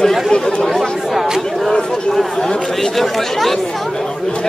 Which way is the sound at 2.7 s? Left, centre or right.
Centre.